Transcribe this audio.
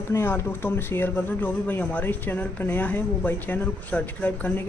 अपने यार दोस्तों में शेयर कर दो। जो भी भाई हमारे इस चैनल पर नया है वो भाई चैनल को सब्सक्राइब करने के।